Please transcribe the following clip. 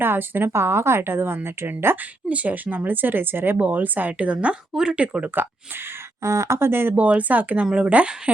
ആവശ്യത്തിന് പാകമായിട്ടത് വന്നിട്ടുണ്ട്. ഇതിന് ശേഷം നമ്മൾ ചെറിയ ചെറിയ ബോൾസായിട്ട് ഇതൊന്ന് ഉരുട്ടി കൊടുക്കുക. അപ്പോൾ അതായത് ബോൾസാക്കി നമ്മളിവിടെ.